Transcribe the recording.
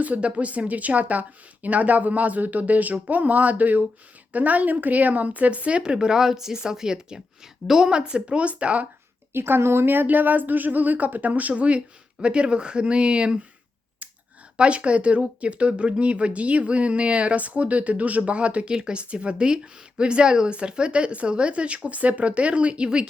От, допустим, дівчата іноді вимазують одежу помадою, тональним кремом, це все прибирають ці салфетки. Дома це просто економія для вас дуже велика, тому що ви, во-первых, не пачкаєте руки в той брудній воді, ви не розходуєте дуже багато кількості води. Ви взяли салфеточку, все протерли і викинули.